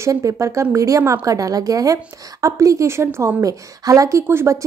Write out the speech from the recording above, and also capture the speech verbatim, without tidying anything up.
Paper का medium आपका डाला गया है एप्लीकेशन फॉर्म में। हालांकि कुछ बच्चे।